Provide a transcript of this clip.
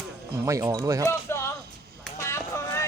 ไม่ออกด้วยครับ